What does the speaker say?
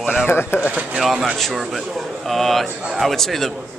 Whatever. You know, I'm not sure, but I would say the